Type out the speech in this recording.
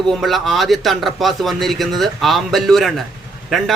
പോകുമ്പോഴുള്ള ആദ്യത്തെ അണ്ടർപാസ് വന്നിരിക്കുന്നത് ആമ്പല്ലൂരാണ്.